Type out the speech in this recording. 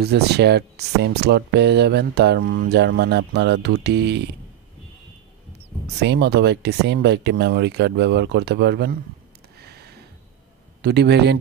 Uses shared সিম slot পেয়ে যাবেন, যার মানে আপনারা দুটি সিম অথবা একটি সিম বা একটি মেমোরি কার্ড ব্যবহার করতে পারবেন। দুটি ভেরিয়েন্ট।